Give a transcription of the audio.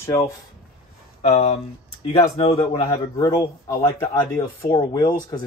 Shelf. You guys know that when I have a griddle, I like the idea of four wheels because